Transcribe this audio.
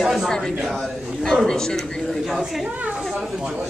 For everything. I appreciate it greatly. Okay.